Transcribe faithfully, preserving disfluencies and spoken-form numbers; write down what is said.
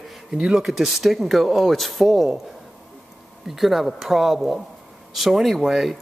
And you look at this stick and go, oh, it's full. You're gonna have a problem. So anyway,